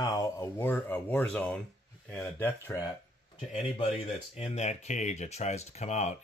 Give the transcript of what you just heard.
Now a war zone and a death trap to anybody that's in that cage that tries to come out.